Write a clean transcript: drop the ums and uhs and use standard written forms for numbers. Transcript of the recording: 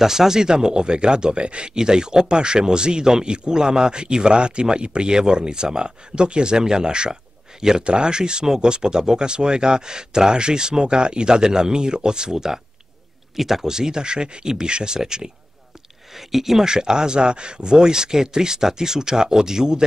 Da sazidamo ove gradove i da ih opašemo zidom i kulama i vratima i prijevornicama, dok je zemlja naša. Jer tražismo Gospoda Boga svojega, tražismo ga i dade nam mir od svuda. I tako zidaše i biše srećni. I imaše Aza vojske 300.000 od Jude.